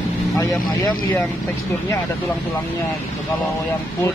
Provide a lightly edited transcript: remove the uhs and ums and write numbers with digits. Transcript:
Ayam-ayam yang teksturnya ada tulang-tulangnya gitu. Kalau yang full.